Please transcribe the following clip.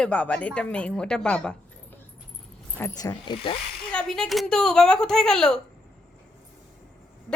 বাবা, এটা মেয়ে, ওটা বাবা। আচ্ছা, এটা যাবি না কিন্তু। বাবা কোথায় গেল?